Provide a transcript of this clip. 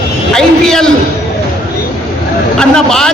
IPL ಅನ್ನ.